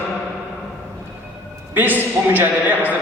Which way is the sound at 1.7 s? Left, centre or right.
Right.